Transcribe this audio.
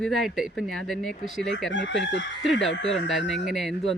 പുതിയതായിട്ട് ഇപ്പം ഞാൻ തന്നെ കൃഷിയിലേക്ക് ഇറങ്ങിയപ്പോൾ എനിക്ക് ഒത്തിരി ഡൗട്ടുകളുണ്ടായിരുന്നു, എങ്ങനെയാണ് എന്തുവാ.